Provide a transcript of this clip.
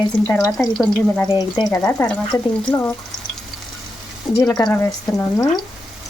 వేసిన తర్వాత అవి కొంచెం ఇలా వేగితే కదా, తర్వాత దీంట్లో జీలకర్ర వేస్తున్నాను.